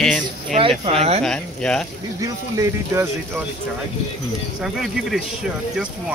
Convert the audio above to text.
In the frying pan, yeah. This beautiful lady does it all the time. So I'm going to give it a shot, just one.